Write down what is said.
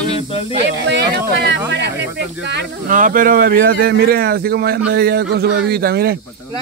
Es bueno para refrescarnos. No, pero bebidas, miren, así como anda ella con su bebida, miren.